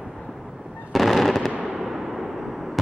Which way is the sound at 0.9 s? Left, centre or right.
Centre.